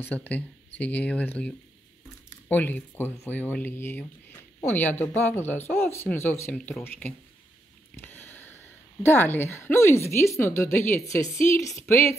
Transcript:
Цією олівковою олією. Вон я додала зовсім-зовсім трошки. Далі, ну і звісно, додається сіль, спеції.